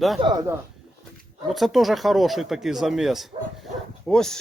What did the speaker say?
Да? Да. Ну, це теж хороший такий заміс. Ось.